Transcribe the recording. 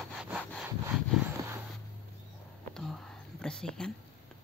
Tuh, bersih kan?